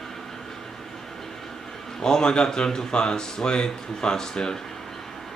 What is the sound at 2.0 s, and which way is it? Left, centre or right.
Speech, left.